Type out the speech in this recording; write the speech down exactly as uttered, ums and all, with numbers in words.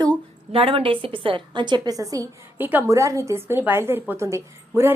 నడవండి ACP sir అని చెప్పేసేసి ఇక మురారిని తీసుకుని బయలుదేరిపోతుంది. మురారి.